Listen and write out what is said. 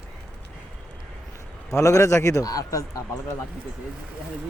ভালো করে জাকি দাও। আরেকটা ভালো করে লাগিয়ে দিতেছি। এখানে।